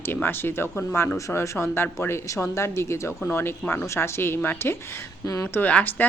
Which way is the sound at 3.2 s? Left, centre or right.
Left.